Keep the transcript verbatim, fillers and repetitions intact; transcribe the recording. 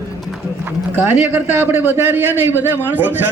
કાર્યકર્તા આપણે બધા રહ્યા ને એ બધા માણસો.